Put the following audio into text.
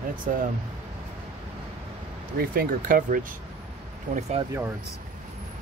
That's three-finger coverage, 25 yards.